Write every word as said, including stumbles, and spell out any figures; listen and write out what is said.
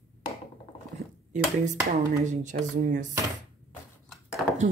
E o principal, né, gente? As unhas.